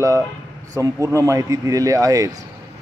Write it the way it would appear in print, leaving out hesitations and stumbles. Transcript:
संपूर्ण माहिती दिलेली आहेच.